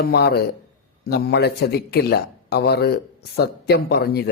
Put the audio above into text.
നമ്മളെ ചതിക്കില്ല, അവർ സത്യം പറഞ്ഞു.